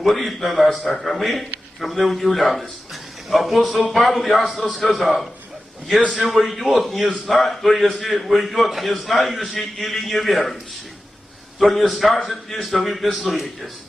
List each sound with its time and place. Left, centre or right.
0.0 s a man's voice: centre
6.3 s a man's voice: centre
11.6 s a man's voice: centre